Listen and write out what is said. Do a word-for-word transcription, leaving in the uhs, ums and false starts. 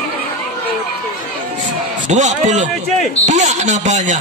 dua puluh. Pihak nampaknya.